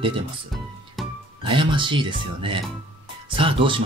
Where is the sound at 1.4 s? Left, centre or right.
Centre.